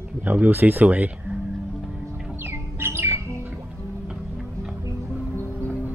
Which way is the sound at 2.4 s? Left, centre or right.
Right.